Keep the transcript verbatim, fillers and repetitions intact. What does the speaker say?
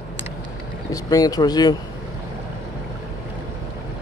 Just bring it towards you.